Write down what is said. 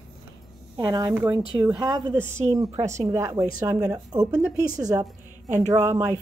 And I'm going to have the seam pressing that way. So I'm going to open the pieces up and draw my